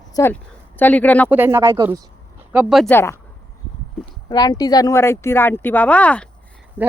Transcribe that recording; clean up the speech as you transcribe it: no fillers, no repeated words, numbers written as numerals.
चल चल इकडे, नको त्यांना काय करूस, गब्बत जरा. रानटी जनावर आहेत ती, रानटी बाबा.